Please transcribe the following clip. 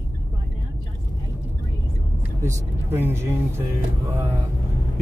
This brings you into.